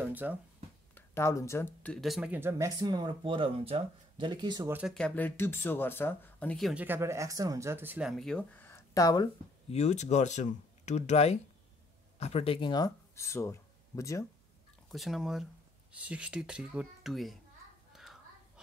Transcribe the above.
हुन्छ, टावल हुन्छ, त्यसमा के हुन्छ, maximum number of पोरहरू हुन्छ, जसले के सो गर्छ, capillary tube so गर्छ। अनि के हुन्छ, क्यापिलरी एक्सन हुन्छ। त्यसैले हामी के हो, टावल युज गर्छौँ to dry after taking a shower. बुझ्यो? क्वेसन नम्बर 63 को 2A।